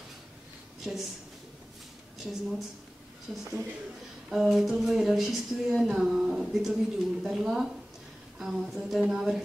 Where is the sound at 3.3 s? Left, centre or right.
Centre.